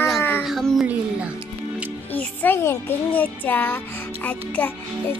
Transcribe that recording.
Alhamdulillah. Isa yang kenya cha aka.